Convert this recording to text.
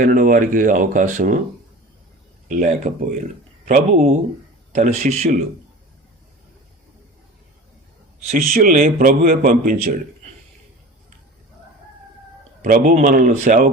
వారికి అవకాశము లేకపోయాను. ప్రభువు తన శిష్యుల్ని ప్రభువే పంపించాడు. ప్రభు మనల్ని సేవ.